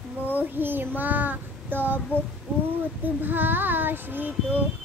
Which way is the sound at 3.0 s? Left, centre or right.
Right.